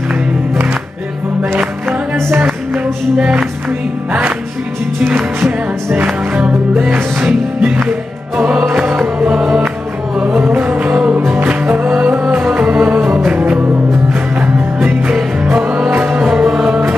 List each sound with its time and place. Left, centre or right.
2.1 s music: right
2.7 s music: right
6.9 s music: right
8.4 s music: right
10.5 s music: right
11.3 s music: right
13.3 s music: right
16.0 s music: right
16.3 s music: centre